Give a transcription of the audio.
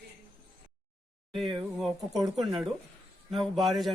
ఒక్క కొడుకున్నాడు. నాకు భార్య.